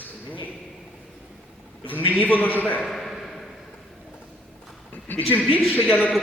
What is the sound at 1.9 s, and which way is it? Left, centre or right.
Speech, left.